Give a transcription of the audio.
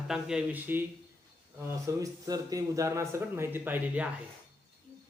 घातांक याविषयी सविस्तर ते उदाहरणासकट माहिती पाहिलेली आहे.